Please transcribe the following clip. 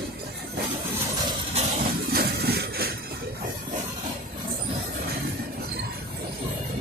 (no speech)